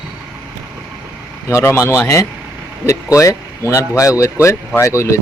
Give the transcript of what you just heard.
সিহঁতৰ মানুহ আহে, ৱেইট কৰে, মোনাত ভৰাই ৱেইট কৰে, ভৰাই কৰি লৈ যায়।